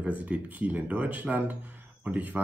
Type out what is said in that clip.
Universität Kiel in Deutschland und ich war